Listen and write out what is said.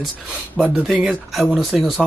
But the thing is, I want to sing a song.